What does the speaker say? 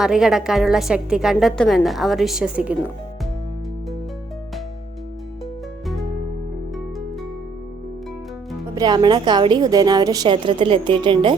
മറികടക്കാനുള്ള ശക്തി കണ്ടെത്തുമെന്ന് അവർ വിശ്വസിക്കുന്നു. ബ്രാഹ്മണ കാവടി ഉദയനാപുരം ക്ഷേത്രത്തിൽ എത്തിയിട്ടുണ്ട്.